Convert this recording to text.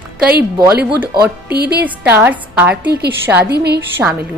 कई बॉलीवुड और TV stars आरती की शादी में शामिल हुए।